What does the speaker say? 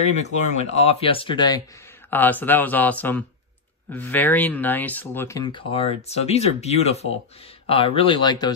Terry McLaurin went off yesterday, so that was awesome. Very nice looking card. So these are beautiful. I really like those.